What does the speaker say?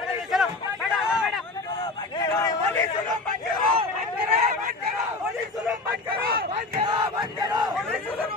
चलो।